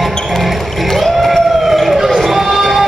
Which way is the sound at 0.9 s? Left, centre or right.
Centre.